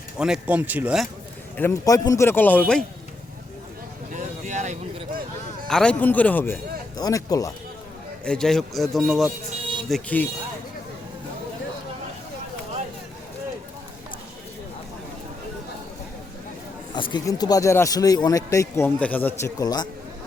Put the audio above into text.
অনেক কম ছিল। হ্যাঁ, এটা কয় পুন করে কলা হবে ভাই? 2.5 পুন করে হবে, তো অনেক কলা। এই যাই হোক, ধন্যবাদ। দেখি আজকে কিন্তু বাজার আসলেই অনেকটাই কম দেখা যাচ্ছে কলা।